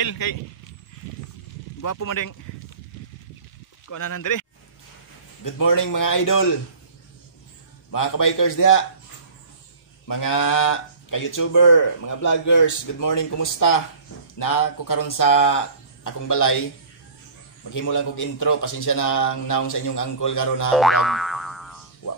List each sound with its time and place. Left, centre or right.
0.0 s speech: left
1.8 s speech: left
3.9 s speech: left
7.9 s speech: left
10.3 s speech: left
17.6 s speech: left
20.7 s boing: centre